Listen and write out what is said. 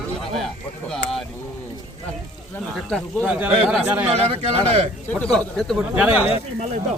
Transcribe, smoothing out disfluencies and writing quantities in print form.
వెనక్కి వెళ్ళండి.